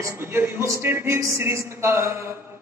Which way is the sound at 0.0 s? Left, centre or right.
Right.